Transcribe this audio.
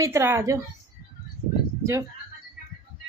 મિત્ર, આ જો જો.